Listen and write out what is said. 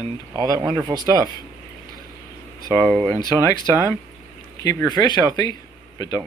all that wonderful stuff. So until next time, keep your fish healthy, but don't